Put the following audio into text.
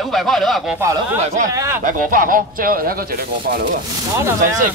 500块落啊，500落，500块，来500块，最后来阁一个500落啊。全世。